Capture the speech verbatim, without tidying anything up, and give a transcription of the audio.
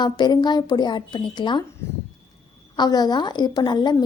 பெருங்காய பொடி ஆட் பண்ணிக்கலாம். அவ்வளோதான். இப்போ நல்லா.